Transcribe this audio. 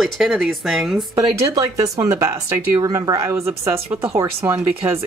10 of these things, but I did like this one the best. I do remember I was obsessed with the horse one because